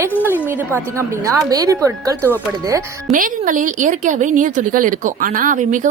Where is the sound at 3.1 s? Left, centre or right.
Right.